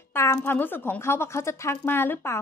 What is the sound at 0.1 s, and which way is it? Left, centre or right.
A woman's voice, left.